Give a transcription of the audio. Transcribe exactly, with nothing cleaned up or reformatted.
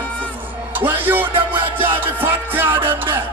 When you them were drive the fat car them there.